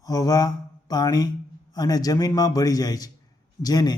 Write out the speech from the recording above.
હવા, પાણી અને જમીનમાં ભળી જાય છે, જેને.